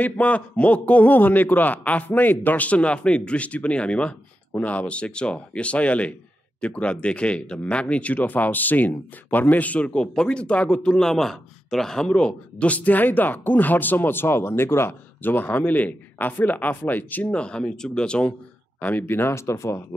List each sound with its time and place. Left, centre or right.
0.0 s speech: left
10.9 s speech: centre; by 15.0 s left
15.2 s speech: left
17.4 s speech: centre
18.8 s speech: left
19.3 s speech: left